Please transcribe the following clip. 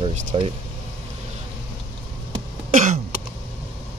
Is tight.